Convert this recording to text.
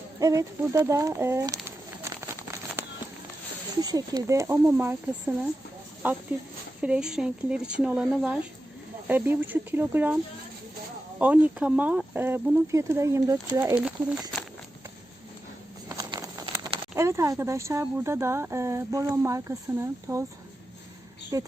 Evet, burada da şu şekilde Omo markasının aktif fresh renkler için olanı var. 1,5 kilogram 10 yıkama. Bunun fiyatı da 24 lira 50 kuruş. Evet arkadaşlar, burada da Boron markasının toz